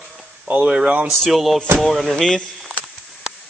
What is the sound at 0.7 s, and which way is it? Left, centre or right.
Speech, right.